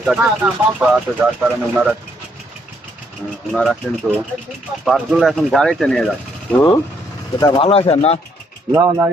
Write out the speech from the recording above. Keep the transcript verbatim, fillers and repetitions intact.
আছে, যার কারণে ওনারা ওনারা কিন্তু পাটগুলো এখন গাড়িতে নিয়ে যাচ্ছে। হুম। এটা ভালো আছেন না? না না।